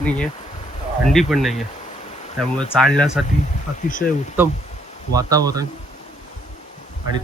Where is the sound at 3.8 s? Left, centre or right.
Left.